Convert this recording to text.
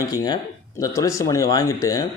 வாங்கிக்கிங்க. இந்த துளசி மணியை வாங்கிட்டு.